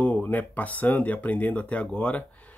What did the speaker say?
né, passando e aprendendo até agora.